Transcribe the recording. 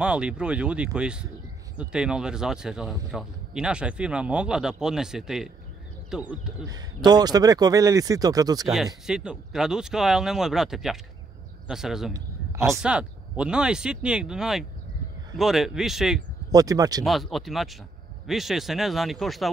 Mali broj ljudi koji su te malverzacije radili. I naša je firma mogla da podnese te... To što bi rekao Veljeli, sitno kraduckanje. Jes, sitno kraduckanje, ali nemoj, brate, pljačkat, da se razumije. Ali sad, od najsitnijeg do najgore, višeg... Otimačina. Otimačina. Više se ne zna ni ko šta.